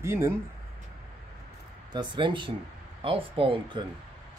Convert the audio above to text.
Innen das Rähmchen aufbauen können.